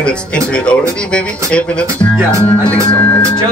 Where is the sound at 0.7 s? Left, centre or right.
Centre.